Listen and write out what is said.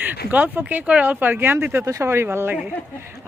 গল্প কে করে অল্প, আর জ্ঞান দিতে তো সবারই ভালো লাগে।